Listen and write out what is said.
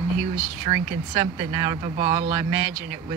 He was drinking something out of a bottle. I imagine it was.